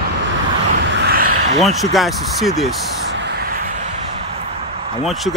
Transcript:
I want you guys to see this. I want you